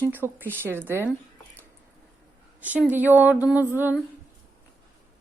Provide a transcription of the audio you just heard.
Çok pişirdim. Şimdi yoğurdumuzun